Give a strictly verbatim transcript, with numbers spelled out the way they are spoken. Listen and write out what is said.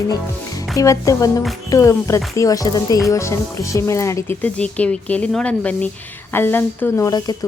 ಇವತ್ತು ಬಂದ್ಬಿಟ್ಟು ಪ್ರತಿ ವರ್ಷದಂತೆ ಈ ವರ್ಷವೂ ಕೃಷಿ ಮೇಳ ನಡೀತಿತ್ತು G K V ಕೆಯಲ್ಲಿ. ನೋಡೋಣ ಬನ್ನಿ. ಅಲ್ಲಂತೂ ನೋಡೋಕ್ಕೆ.